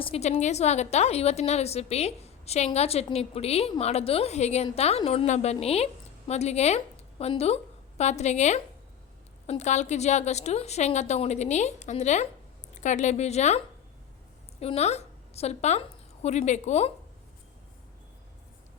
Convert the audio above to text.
ಕಿಚನ್ಗೆ ಸ್ವಾಗತ. ಇವತ್ತಿನ ರೆಸಿಪಿ ಶೇಂಗಾ ಚಟ್ನಿ ಪುಡಿ ಮಾಡೋದು ಹೇಗೆ ಅಂತ ನೋಡೋಣ ಬನ್ನಿ. ಮೊದಲಿಗೆ ಒಂದು ಪಾತ್ರೆಗೆ ಒಂದು 1/4 ಕೆಜಿ ಆಗೋಷ್ಟು ಶೇಂಗಾ ತೊಗೊಂಡಿದ್ದೀನಿ, ಅಂದರೆ ಕಡಲೆ ಬೀಜ. ಇವನ್ನ ಸ್ವಲ್ಪ ಹುರಿಬೇಕು.